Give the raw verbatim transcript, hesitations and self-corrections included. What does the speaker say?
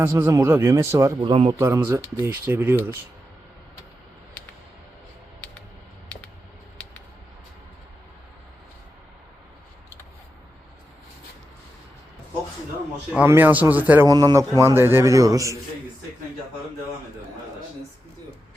Ambiyansımızın burada düğmesi var. Buradan modlarımızı değiştirebiliyoruz. Kopsun canım o şey. Ambiyansımızı telefondan da kumanda edebiliyoruz. Cengiz, tek renk yaparım, devam ederim kardeş. Aynen, sıkıntı yok.